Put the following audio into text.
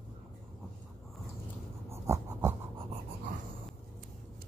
(no speech)